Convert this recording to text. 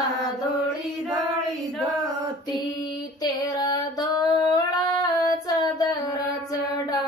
धोली धोली धोती। तेरा धोला चादर चढ़ा।